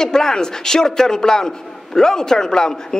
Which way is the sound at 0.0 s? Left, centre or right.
Centre.